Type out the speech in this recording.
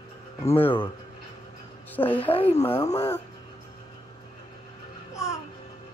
Amira, say hey, mama.